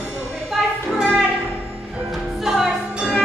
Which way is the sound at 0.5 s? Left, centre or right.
Centre.